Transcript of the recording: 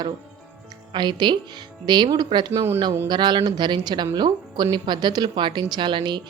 అయితే దేవుడు ప్రతిమ ఉన్న ఉంగరాలను ధరించడంలో కొన్ని పద్ధతులు పాటించాలని.